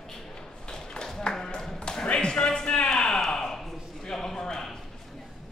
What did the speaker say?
Break starts now! We got one more round.